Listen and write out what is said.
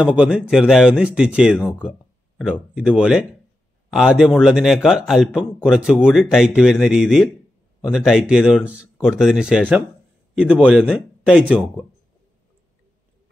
നമുക്കൊന്ന് ചെറുതായി ഒന്ന് സ്റ്റിച്ച് ചെയ്ത് നോക്കുക കേട്ടോ. ഇതുപോലെ ആദ്യമുള്ളതിനേക്കാൾ അല്പം കുറച്ചുകൂടി ടൈറ്റ് വരുന്ന രീതിയിൽ ഒന്ന് ടൈറ്റ് ചെയ്ത് കൊടുത്തതിന് ശേഷം ഇതുപോലെ ഒന്ന് തയ്ച്ച് നോക്കുക.